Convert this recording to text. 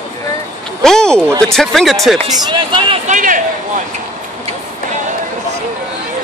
Ooh, the fingertips.